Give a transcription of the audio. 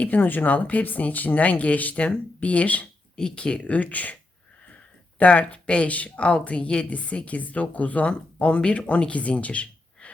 İpin ucunu alıp hepsinin içinden geçtim. 1, 2, 3, 4, 5, 6, 7, 8, 9, 10, 11, 12 zincir.